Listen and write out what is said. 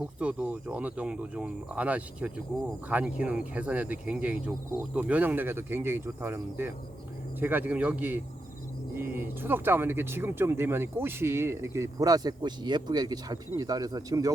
독소도 좀 어느 정도 좀 완화시켜주고 간 기능 개선에도 굉장히 좋고 또 면역력에도 굉장히 좋다 그러는데, 제가 지금 여기 이 초석잠은 이렇게 지금쯤 되면 꽃이 이렇게 보라색 꽃이 예쁘게 이렇게 잘 핍니다. 그래서 지금.